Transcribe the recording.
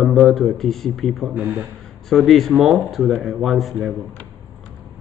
Number to a TCP port number. So this is more to the advanced level.